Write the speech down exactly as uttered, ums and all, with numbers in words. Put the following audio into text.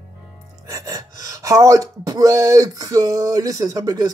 Heartbreaker. This is Heartbreaker.